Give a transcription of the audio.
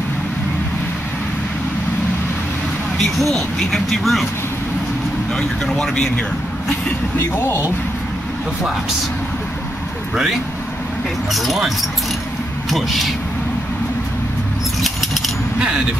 Behold the empty room. No, you're going to want to be in here. Behold the flaps. Ready? Okay. Number one, push. And if